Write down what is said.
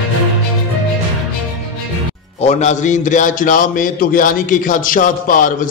और नाज़रीन, दरिया चनाब में तुग़यानी के खदशात पर।